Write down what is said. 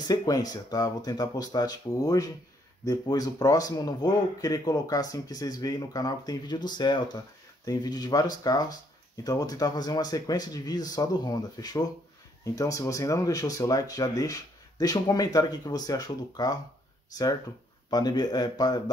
Sequência, tá? Vou tentar postar tipo hoje, depois o próximo, não vou querer colocar assim, porque vocês veem no canal que tem vídeo do Celta, tem vídeo de vários carros, então eu vou tentar fazer uma sequência de vídeos só do Honda, fechou? Então se você ainda não deixou seu like, já deixa. Deixa um comentário aqui que você achou do carro, certo? Para dar